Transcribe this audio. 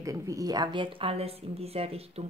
Irgendwie, er wird alles in dieser Richtung.